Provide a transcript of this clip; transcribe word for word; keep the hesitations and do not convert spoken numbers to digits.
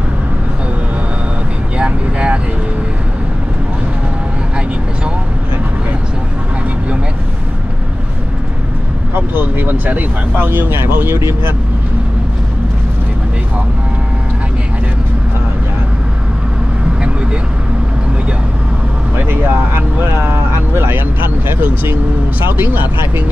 Từ Tiền Giang đi ra thì khoảng hai nghìn cây số, hai nghìn ki lô mét. Thông thường thì mình sẽ đi khoảng bao nhiêu ngày bao nhiêu đêm ha anh? Thì mình đi khoảng hai ngày hai đêm. À, dạ. hai mươi tiếng, hai mươi giờ. Vậy thì anh với anh với lại anh Thanh sẽ thường xuyên sáu tiếng là thay phiên.